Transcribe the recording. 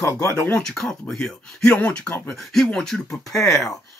Because God don't want you comfortable here. He don't want you comfortable. He wants you to prepare.